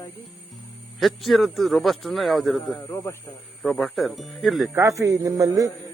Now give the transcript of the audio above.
ಹೆಚ್ಚಿರುತ್ತೆ ರೋಬಸ್ಟನ್ನ ಯಾವ್ದಿರುತ್ತೆ? Robusta. Robusta ಇರುತ್ತೆ. ಇರ್ಲಿ, coffee ನಿಮ್ಮಲ್ಲಿ.